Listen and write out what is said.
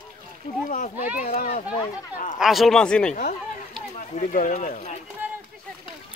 আসল মাছই নেই।